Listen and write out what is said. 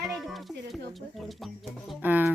ആ.